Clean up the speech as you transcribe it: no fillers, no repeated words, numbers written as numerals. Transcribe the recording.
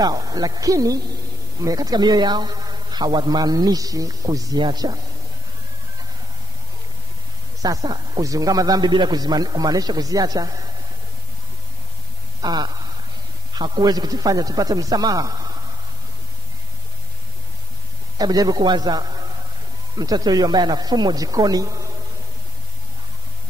Lakini katika mioyo yao hawamaanishi kuziacha. Sasa kuziungama dhambi bila kumaanisha kuziacha hakuwezi kutufanya tupate msamaha. Hebu jaribu kuwaza mtoto huyu ambaye anafumwa jikoni.